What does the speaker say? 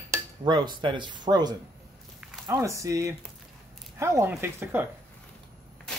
Roast that is frozen. I want to see how long it takes to cook.